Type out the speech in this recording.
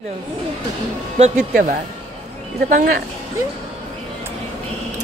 Bakit ka ba? Isa pa nga.